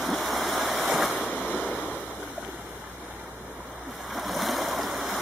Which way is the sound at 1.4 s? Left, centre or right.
Left.